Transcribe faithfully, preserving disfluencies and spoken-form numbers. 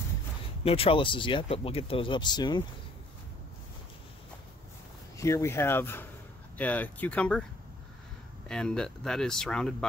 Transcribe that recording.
No trellises yet, but we'll get those up soon. Here we have a cucumber, and that is surrounded by